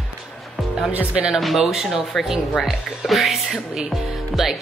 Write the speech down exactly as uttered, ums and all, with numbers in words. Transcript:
I'm just been an emotional freaking wreck recently. Like,